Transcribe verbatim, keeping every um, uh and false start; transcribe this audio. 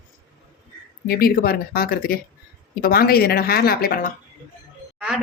எப்படி இருக்குது பாருங்கள் பார்க்குறதுக்கே. இப்போ வாங்க, இது என்னோட ஹேரில் அப்ளை பண்ணலாம். ஹேர்.